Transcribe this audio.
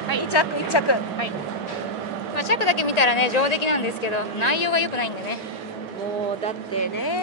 2着1着。はい。まあ、着だけ見たらね上出来なんですけど、内容が良くないんでね。もうだってね。